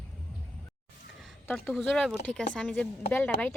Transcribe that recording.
তোর তো হুজুর হইব ঠিক আছে, আমি যে বেলটা বাইটা।